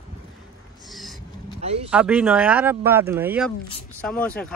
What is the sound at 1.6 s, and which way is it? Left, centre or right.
Speech, centre.